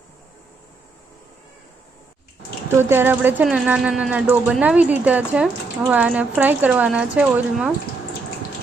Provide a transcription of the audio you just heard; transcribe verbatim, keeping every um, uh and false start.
તો ત્યારે આપણે છે ને નાના નાના ડો બનાવી લીધા છે. હવે આને ફ્રાય કરવાના છે ઓઇલમાં.